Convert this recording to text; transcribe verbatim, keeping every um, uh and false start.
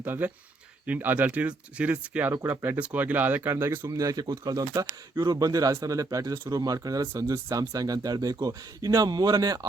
ಅಂತಂದರೆ ಇನ್ ಅದ್ರಲ್ಲಿ ಸೀರೀಸ್ಗೆ ಯಾರು ಕೂಡ ಪ್ರಾಕ್ಟೀಸ್ಗೆ ಹೋಗಿಲ್ಲ. ಅದೇ ಕಾರಣದಾಗಿ ಸುಮ್ಮನೆ ಯಾಕೆ ಕೂತ್ಕೊಳ್ಳೋದು ಅಂತ ಇವರು ಬಂದು ರಾಜಸ್ಥಾನದಲ್ಲೇ ಪ್ರಾಕ್ಟೀಸ್ ಶುರು ಮಾಡ್ಕೊಂಡಿದ್ದಾರೆ ಸಂಜು ಸ್ಯಾಮ್ಸಂಗ್ ಅಂತ ಹೇಳಬೇಕು. ಇನ್ನು ಮೂರನೇ.